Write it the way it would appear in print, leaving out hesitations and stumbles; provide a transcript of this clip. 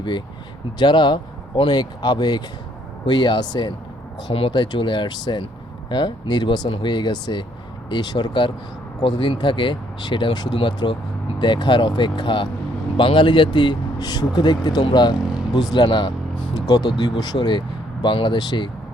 যারা অনেক আবেগ হয়ে আছেন, ক্ষমতায় চলে আসছেন, হ্যাঁ, নির্বাচন হয়ে গেছে, এই সরকার কতদিন থাকে সেটা শুধুমাত্র দেখার অপেক্ষা। বাঙালি জাতি সুখে দেখতে তোমরা বুঝলা না। গত 2 বছরে বাংলাদেশে।